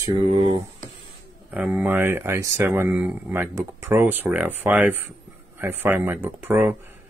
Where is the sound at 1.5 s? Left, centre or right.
Centre.